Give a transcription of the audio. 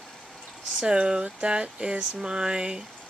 So that is my